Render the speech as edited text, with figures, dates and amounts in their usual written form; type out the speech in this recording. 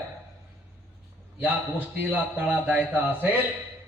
या गोष्टीला तळा द्यायचा असेल.